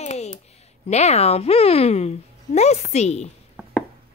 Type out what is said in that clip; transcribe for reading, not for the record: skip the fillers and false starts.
Now, let's see.